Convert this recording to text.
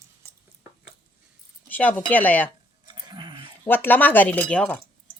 शाबू केला या वतला माघारी लगे हो का.